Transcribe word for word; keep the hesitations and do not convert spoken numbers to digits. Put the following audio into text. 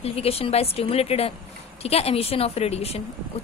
Amplification by stimulated, ٹھیک ہے، emission of ready ایشن۔